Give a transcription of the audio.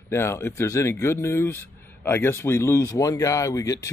Now, if there's any good news, I guess we lose one guy, we get two.